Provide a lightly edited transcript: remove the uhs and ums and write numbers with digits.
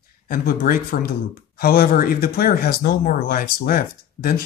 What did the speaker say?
And we break from the loop. However, if the player has no more lives left, then